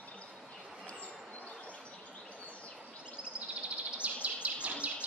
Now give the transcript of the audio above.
(no speech)